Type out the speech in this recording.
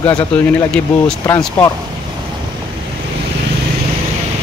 Satu unit lagi bus transport.